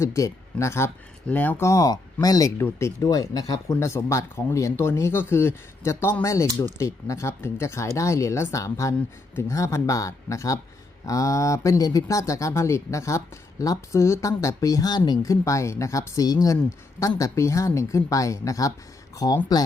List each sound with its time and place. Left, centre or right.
0.0 s speech: left
1.3 s speech: left
1.6 s speech: left
2.6 s speech: left
15.2 s speech: left